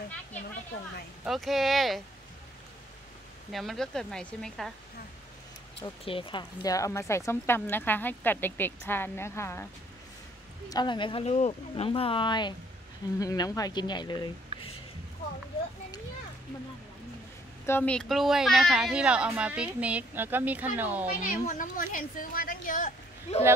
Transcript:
เดี๋ยวมันก็โป่งใหม่ โอเค เดี๋ยวมันก็เกิดใหม่ใช่ไหมคะ ค่ะ โอเคค่ะ เดี๋ยวเอามาใส่ส้มตำนะคะ ให้กับเด็กๆทานนะคะ อร่อยไหมคะลูก น้องพลอย น้องพลอยกินใหญ่เลย ของเยอะนะเนี่ย ก็มีกล้วยนะคะ ที่เราเอามาปิกนิก แล้วก็มีขนม ไปไหนหมดน้ำมนต์เห็นซื้อมาตั้งเยอะ แล้ว